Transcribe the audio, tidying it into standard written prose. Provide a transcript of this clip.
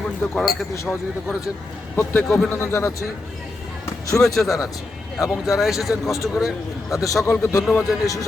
করার ক্ষেত্রে সহযোগিতা করেছেন, প্রত্যেককে অভিনন্দন জানাচ্ছি, শুভেচ্ছা জানাচ্ছি এবং যারা এসেছেন কষ্ট করে তাদের সকলকে ধন্যবাদ জানিয়ে।